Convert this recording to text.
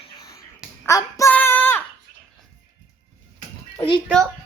아빠! 어디 있어?